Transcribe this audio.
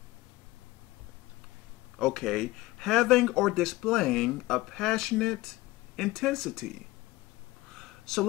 Okay, having or displaying a passionate intensity. So